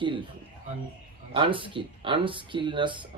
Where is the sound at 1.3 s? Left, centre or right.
Centre.